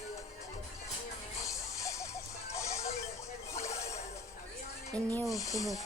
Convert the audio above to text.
Ben niye bu?